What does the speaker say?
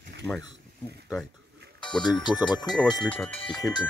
Mice, two died. But it was about 2 hours later they came in.